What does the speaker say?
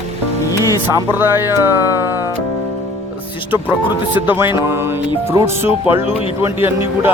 ఈ సాంప్రదాయ సిస్టమ్ ప్రకృతి సిద్ధమైన ఈ ఫ్రూట్స్, పళ్ళు ఇటువంటివన్నీ కూడా.